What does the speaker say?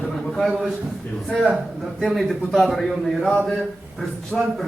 Михайлович. Це активний депутат районної ради, член.